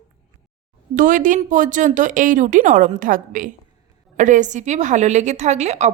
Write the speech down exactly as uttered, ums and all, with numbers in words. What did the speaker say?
দুই দিন পর্যন্ত এই রুটি নরম থাকবে। রেসিপি ভালো লেগে থাকলে।